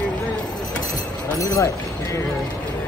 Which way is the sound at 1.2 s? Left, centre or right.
Centre.